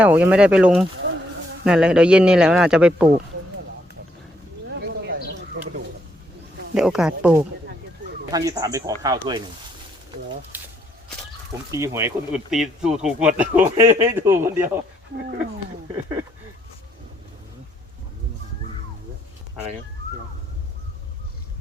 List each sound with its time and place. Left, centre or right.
0.0 s speech: centre
5.6 s a sound: right
6.7 s speech: centre
10.5 s a sound: centre
11.7 s speech: centre
15.9 s speech: centre